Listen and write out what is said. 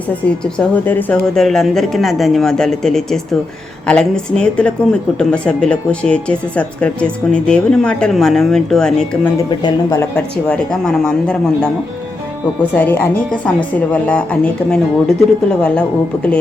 YouTube సహోదరి సహోదరులందరికీ నా ధన్యవాదాలు తెలియజేస్తూ, అలాగే మీ స్నేహితులకు, మీ కుటుంబ సభ్యులకు షేర్ చేసి సబ్స్క్రైబ్ చేసుకుని దేవుని మాటలు మనం వింటూ అనేక మంది బిడ్డలను బలపరిచే వారిగా మనం అందరం ఉందాము. ఒక్కోసారి అనేక సమస్యల వల్ల, అనేకమైన ఒడిదుడుకుల వల్ల ఓపిక లేని.